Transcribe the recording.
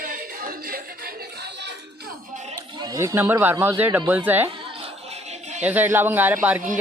एक number form house आहे, डबलचं आहे. या साईडला आपण गाड्या पार्किंग.